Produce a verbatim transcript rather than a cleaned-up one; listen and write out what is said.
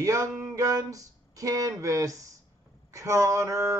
Young Guns Canvas, Connor.